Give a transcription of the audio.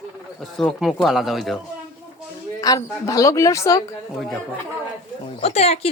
চোখ মুখও আলাদা, ওই দেখো। আর ভালোগুলোর চোখ? ওই দেখো। ও তো একই।